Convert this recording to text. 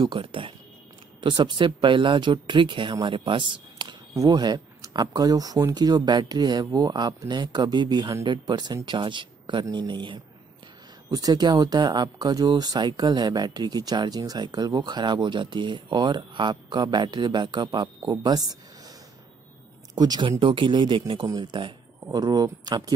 करता है। तो सबसे पहला जो ट्रिक है हमारे पास वो है आपका जो फ़ोन की जो बैटरी है वो आपने कभी भी 100% चार्ज करनी नहीं है। उससे क्या होता है, आपका जो साइकिल है बैटरी की चार्जिंग साइकिल वो ख़राब हो जाती है और आपका बैटरी बैकअप आपको बस कुछ घंटों के लिए ही देखने को मिलता है और वो आपकी।